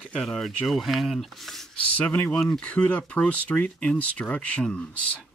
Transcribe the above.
At our Johan 71 Cuda Pro Street instructions.